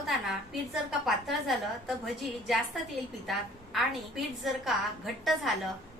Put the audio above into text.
पीठ जर का पातळ झालं तर भजी जास्त तेल पितात आणि पीठ जर का घट्ट झालं.